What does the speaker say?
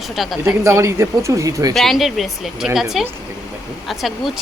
টাকা। এটা কিন্তু আমার ঈদে প্রচুর হিট হয়েছে। ব্র্যান্ডের ব্রেসলেট, ঠিক আছে। আচ্ছা, গুচি।